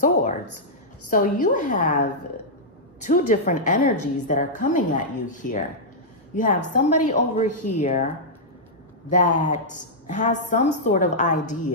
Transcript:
Swords. So you have two different energies that are coming at you here. You have somebody over here that has some sort of idea.